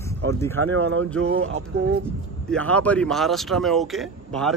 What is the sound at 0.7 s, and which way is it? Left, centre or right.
Speech, right.